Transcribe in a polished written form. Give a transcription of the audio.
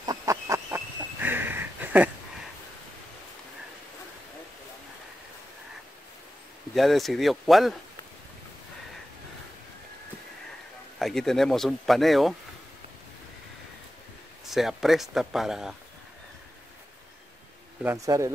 Ya decidió cuál. Aquí tenemos un paneo. Se apresta para lanzar el